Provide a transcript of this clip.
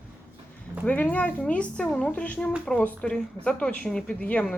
Вивільняють місце у внутрішньому просторі, заточені під'ємності.